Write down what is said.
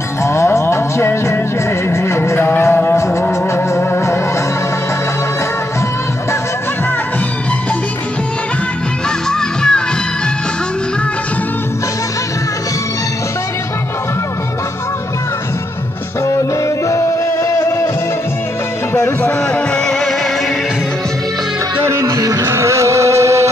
आंचल लहरा दो। बोले दो बरसातें करनी हो।